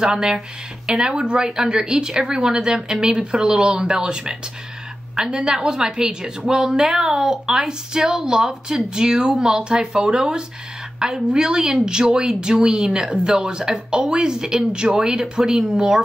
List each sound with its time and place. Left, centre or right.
0.1 s a woman's voice: centre